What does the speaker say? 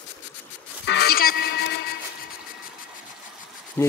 You can.